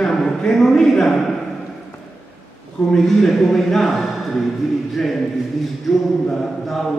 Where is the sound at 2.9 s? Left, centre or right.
Centre.